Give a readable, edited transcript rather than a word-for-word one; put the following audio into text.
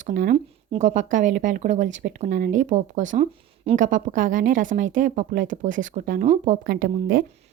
ఇంకో పక్క వెల్లిపాయలు కూడా ఒలిచి పెట్టుకున్నానండి పోపు కోసం. ఇంకా పప్పు కాగానే రసం అయితే పప్పులో అయితే పోసేసుకుంటాను పోపు కంటే ముందే.